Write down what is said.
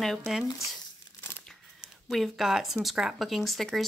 Unopened. We've got some scrapbooking stickers.